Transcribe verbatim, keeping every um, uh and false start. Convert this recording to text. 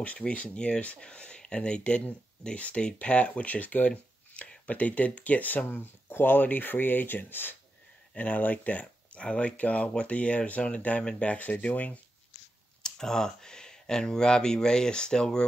Most recent years, and they didn't. They stayed pat, which is good. But they did get some quality free agents, and I like that. I like uh, what the Arizona Diamondbacks are doing. Uh, and Robbie Ray is still